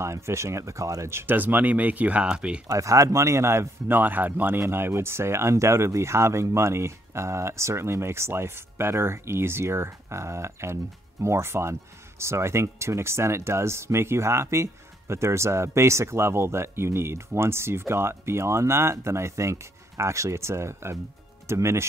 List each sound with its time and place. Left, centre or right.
0.0 s speech: right
1.2 s speech: right
2.7 s speech: right